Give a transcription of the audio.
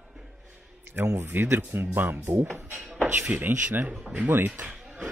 É um vidro com bambu diferente, né? Bem bonito.